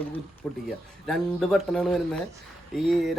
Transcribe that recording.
പൊട്ടിക്കുക. രണ്ട് ബട്ടണാണ് വരുന്നത്. ഈ.